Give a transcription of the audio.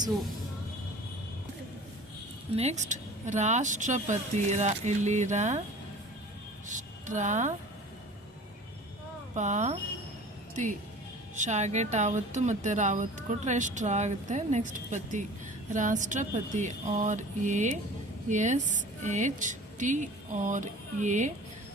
ಸು. ನೆಕ್ಸ್ಟ್ ರಾಷ್ಟ್ರಪತಿ. ಇಲ್ಲಿ ರ ಷ್ಟ್ರ ಪ ತಿ, ಶಾಗೆ ಟಾವತ್ತು ಮತ್ತು ರಾವತ್ತು ಕೊಟ್ಟರೆ ಷ್ಟ್ರ ಆಗುತ್ತೆ. ನೆಕ್ಸ್ಟ್ ಪತಿ, ರಾಷ್ಟ್ರಪತಿ, RASHTRA.